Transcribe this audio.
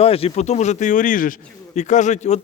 І потім вже ти його ріжеш. І кажуть, от.